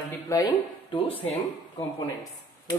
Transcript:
Multiplying two same components.